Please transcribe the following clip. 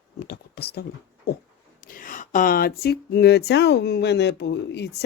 Отак от поставлю. О! А ця у мене і ця.